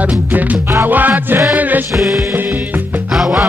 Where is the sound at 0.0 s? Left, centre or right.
Right.